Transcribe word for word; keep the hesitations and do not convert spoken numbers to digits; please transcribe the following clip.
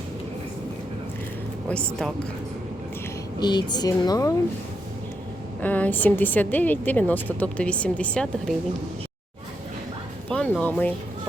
Ось так. І ціна сімдесят дев'ять дев'яносто, тобто вісімдесят гривень. Панами.